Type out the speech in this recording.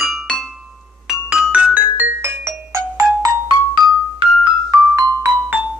(no speech)